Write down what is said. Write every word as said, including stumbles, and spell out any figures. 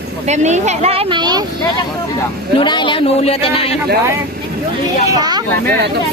แบบนี้ใช่ได้ไหม หนูได้แล้วหนูเหลือแต่นาย คะ